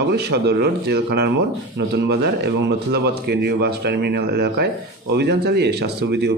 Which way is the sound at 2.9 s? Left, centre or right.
Right.